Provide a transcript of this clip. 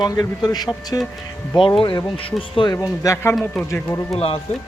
বঙ্গের ভিতরে সবচেয়ে বড় এবং সুস্থ এবং দেখার মতো যে গরুগুলো আছে।